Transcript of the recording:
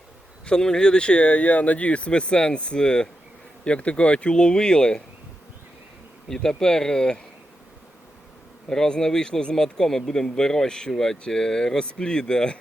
Шановні глядачі, я надіюсь, ви сенс, як то кажуть, уловили. І тепер, раз не вийшло з матками, будемо вирощувати розплід.